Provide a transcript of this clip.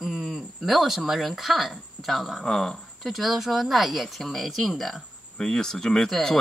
没有什么人看，你知道吗？就觉得说那也挺没劲的。没意思，就没做。